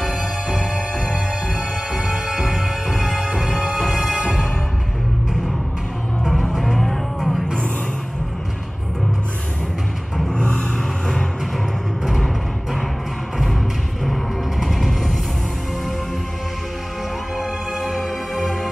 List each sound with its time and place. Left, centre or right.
0.1 s music: right
1.0 s music: centre
6.2 s music: centre
10.3 s vehicle: left
14.0 s music: centre
17.7 s music: centre